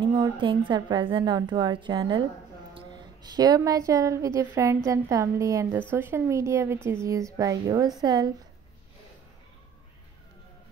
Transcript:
More things are present onto our channel. Share my channel with your friends and family and the social media which is used by yourself.